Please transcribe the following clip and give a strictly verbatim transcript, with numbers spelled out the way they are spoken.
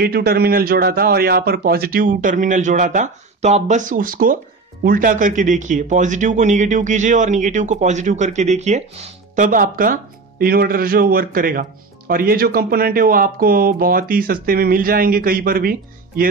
Negative terminal जोड़ा था और यहाँ पर पॉजिटिव टर्मिनल जोड़ा था, तो आप बस उसको उल्टा करके देखिए, पॉजिटिव को निगेटिव कीजिए और निगेटिव को पॉजिटिव करके देखिए, तब आपका इन्वर्टर जो वर्क करेगा। और ये जो कंपोनेंट है वो आपको बहुत ही सस्ते में मिल जाएंगे कहीं पर भी। ये।